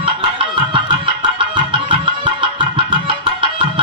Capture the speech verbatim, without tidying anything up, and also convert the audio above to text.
(no speech)